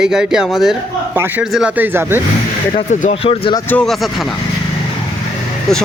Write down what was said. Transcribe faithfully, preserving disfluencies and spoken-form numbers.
এই গাড়িটি আমাদের পাশের জেলাতেই যাবে, এটা হচ্ছে যশোর জেলা চৌগাছা থানা। তো।